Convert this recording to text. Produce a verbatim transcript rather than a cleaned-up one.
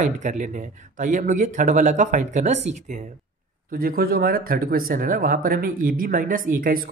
Find कर लेने हैं। तो आइए हम लोग ये थर्ड वाला का फाइंड करना सीखते हैं। तो देखो जो हमारा थर्ड क्वेश्चन है ना, वहाँ पर हमें A B minus ए का।